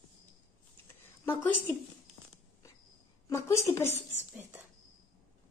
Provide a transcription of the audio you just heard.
Ma questi personaggi. Aspetta.